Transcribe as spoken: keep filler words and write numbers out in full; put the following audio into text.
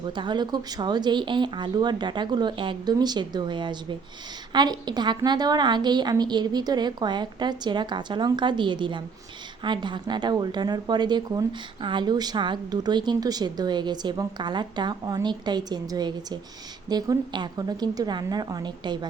তাহলে খুব সহজেই এই আলু আর ডাঁটাগুলো একদমই সেদ্ধ হয়ে আসবে। আর ঢাকনা দেওয়ার আগেই আমি এর ভিতরে কয়েকটা চেরা কাঁচা লঙ্কা দিয়ে দিলাম। আর ঢাকনাটা উল্টানোর পরে দেখুন আলু শাক দুটোই কিন্তু সেদ্ধ হয়ে গেছে এবং কালারটা অনেকটাই চেঞ্জ হয়ে গেছে। দেখুন এখনও কিন্তু রান্নার অনেকটাই বাকি।